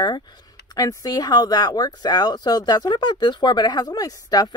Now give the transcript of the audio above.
And see how that works out. So that's what I bought this for, but it has all my stuff.